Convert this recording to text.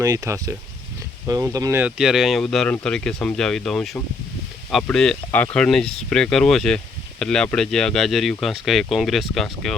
નહીં થશે. હવે હું તમને અત્યારે અહીંયા ઉદાહરણ તરીકે સમજાવી દઉં છું. આપણે આખડની સ્પ્રે કરવો છે એટલે આપણે જે આ ગાજરિયું ઘાસ કહીએ, કોંગ્રેસ ઘાસ કહેવાય.